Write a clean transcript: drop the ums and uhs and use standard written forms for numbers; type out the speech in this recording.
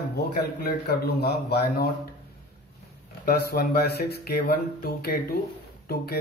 वो कैलकुलेट कर लूंगा y naught plus 1/6 k1 2 k2 2 k।